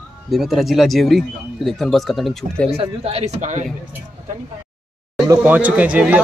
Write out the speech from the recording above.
बेमेतरा जिला जेवरी। तो देखते हैं बस कितना टाइम छूटते हैं अभी। ठीक है, हम लोग पहुंच चुके हैं जेवरी।